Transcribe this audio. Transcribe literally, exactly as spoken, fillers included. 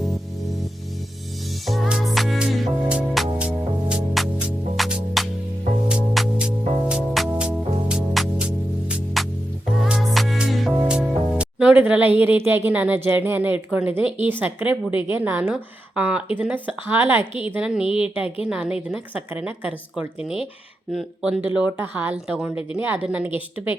ನೋಡಿದ್ರಲ್ಲ, ಈ ರೀತಿಯಾಗಿ ನಾನು ಜರಣಿಯನ್ನು ಇಟ್ಕೊಂಡಿದ್ದೀನಿ. ಈ ಸಕ್ಕರೆ ಪುಡಿಗೆ ನಾನು ಇದನ್ನು ಸ ಹಾಲು ಹಾಕಿ ಇದನ್ನು ನೀಟಾಗಿ ನಾನು ಇದನ್ನು ಸಕ್ಕರೆನ ಕರಗಿಸ್ಕೊಳ್ತೀನಿ. ಒಂದು ಲೋಟ ಹಾಲು ತೊಗೊಂಡಿದ್ದೀನಿ, ಅದು ನನಗೆ ಎಷ್ಟು ಬೇಕು.